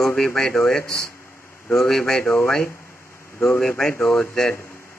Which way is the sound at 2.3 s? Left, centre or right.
Centre.